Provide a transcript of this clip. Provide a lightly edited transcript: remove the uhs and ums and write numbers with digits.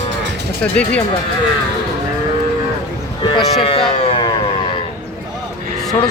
আচ্ছা, দেখি আমরা পাশে একটা ছোট।